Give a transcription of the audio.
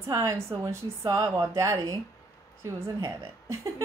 Time. So when she saw, well, Daddy, she was in heaven.